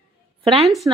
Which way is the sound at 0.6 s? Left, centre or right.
Centre.